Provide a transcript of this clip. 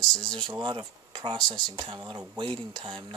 There's a lot of processing time, a lot of waiting time.